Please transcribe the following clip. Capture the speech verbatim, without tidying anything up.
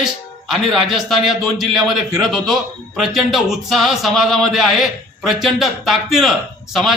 आणि राजस्थान या दोन जिल्ह्यामध्ये फिरत होतो. प्रचंड उत्साह समाजामध्ये आहे. प्रचंड ताकदीनं समाज.